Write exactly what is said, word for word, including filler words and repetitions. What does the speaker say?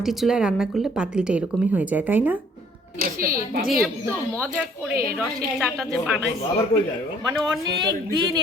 মাটির চুলায় রান্না করলে পাতিলটা এরকমই হয়ে যায়, তাই না? জি, এত মজা করে রসের চাটা যে বানাইছো, মানে অনেক দিন।